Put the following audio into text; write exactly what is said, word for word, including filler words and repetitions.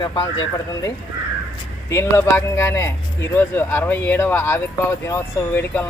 పాలన చేపడుతుంది. దీనిలో భాగంగానే ఈరోజు అరవై ఏడవ ఆవిర్భావ దినోత్సవ వేడుకలను.